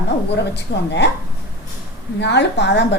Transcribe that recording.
ஊற வச்சுக்கோங்க. 4 பாதாம்.